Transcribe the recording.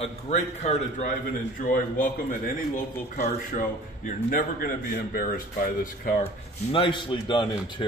A great car to drive and enjoy. Welcome at any local car show. You're never going to be embarrassed by this car. Nicely done interior.